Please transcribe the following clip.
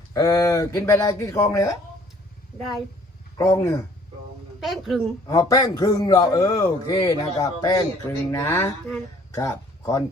เออกินไปได้กี่กล่องเลยเหรอ ได้ กล่องเนี่ย แป้งครึ่ง อ๋อแป้งครึ่งเหรอเออโอเคนะครับ แป้งครึ่งนะ นั่น ครับคอน